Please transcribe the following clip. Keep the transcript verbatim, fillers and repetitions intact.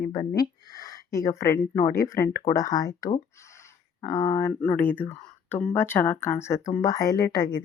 ಬನ್ನಿ. ಈಗ ಫ್ರಂಟ್ ನೋಡಿ, ಫ್ರಂಟ್ ಕೂಡ ಆಯಿತು ನೋಡಿ. ಇದು ತುಂಬ ಚೆನ್ನಾಗಿ ಕಾಣಿಸುತ್ತೆ, ತುಂಬ ಹೈಲೈಟ್ ಆಗಿದೆ.